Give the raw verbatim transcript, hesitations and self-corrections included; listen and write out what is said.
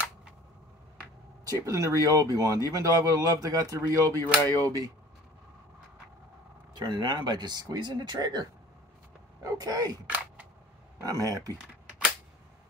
Cheaper than the Ryobi one, even though I would have loved to got the Ryobi Ryobi. Turn it on by just squeezing the trigger. Okay. I'm happy.